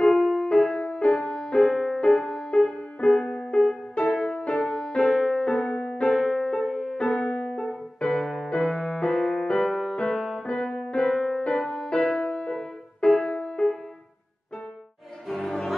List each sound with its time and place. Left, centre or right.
0.0 s music: centre
6.6 s music: centre
7.0 s music: centre
15.2 s music: centre